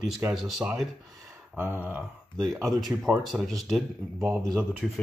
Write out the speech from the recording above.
These guys aside. The other two parts that I just did involve these other two